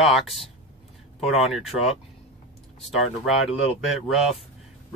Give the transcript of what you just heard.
Shocks put on your truck, starting to ride a little bit rough.